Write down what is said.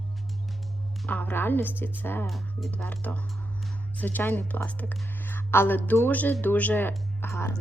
А в реальності це відверто звичайний пластик. Але дуже-дуже гарний.